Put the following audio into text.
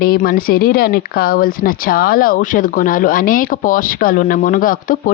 మన శరీరానికి కావలసిన చాలా ఔషధ గుణాలు, అనేక పోషకాలు ఉన్న మునగాకుతో.